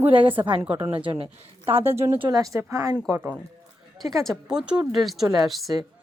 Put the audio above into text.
ঘুরে গেছে ফাইন কটনের জন্য, তাদের জন্য চলে আসছে ফাইন কটন, ঠিক আছে? প্রচুর ড্রেস চলে আসছে।